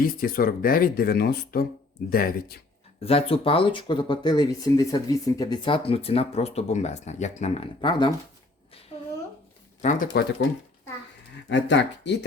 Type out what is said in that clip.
249,99. За цю паличку заплатили 88,50, ну ціна просто бомбезна, як на мене, правда? Угу. Правда, котику? Так. Так, і